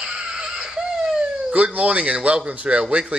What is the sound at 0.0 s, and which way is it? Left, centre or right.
A man's voice, right.